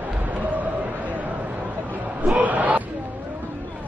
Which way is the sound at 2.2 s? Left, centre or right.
Right.